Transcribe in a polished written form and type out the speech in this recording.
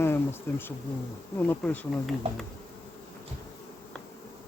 З тим, що було. Ну, напишу на відео.